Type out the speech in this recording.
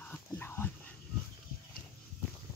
Panahon.